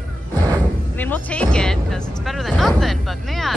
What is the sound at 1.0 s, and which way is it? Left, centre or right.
Speech, centre.